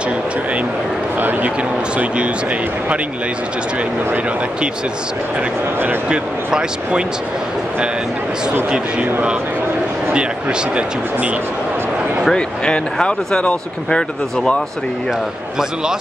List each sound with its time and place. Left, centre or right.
6.0 s speech: centre
12.3 s speech: centre